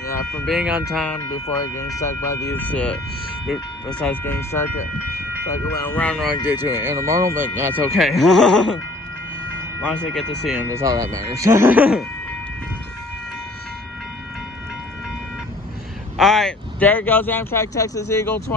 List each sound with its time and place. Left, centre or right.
0.0 s music: centre
0.5 s speech: centre
4.0 s speech: centre
9.8 s speech: centre
16.2 s speech: centre